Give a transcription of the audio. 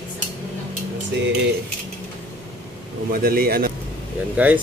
Kasi madali na. Yan guys.